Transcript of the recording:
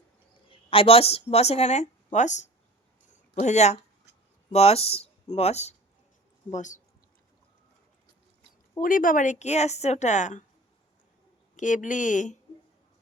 আয় বস, বস এখানে বস, বসে যা, বস বস বস। ওরে বাবারে, কে আসছে ওটা? কেবলি।